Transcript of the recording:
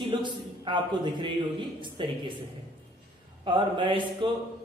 Looks आपको दिख रही होगी इस तरीके से है। और मैं इसको